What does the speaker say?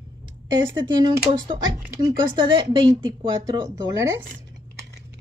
Este tiene un costo de $24.